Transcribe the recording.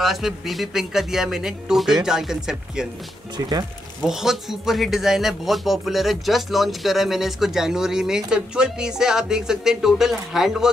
में baby pink का दिया है मैंने टोटल जाल कंसेप्ट के अंदर। ठीक है, बहुत super hit design है, बहुत पॉपुलर है, जस्ट लॉन्च करा है मैंने इसको जनवरी में। कंसेप्चुअल पीस है, आप देख सकते हैं टोटल हैंडवर्क।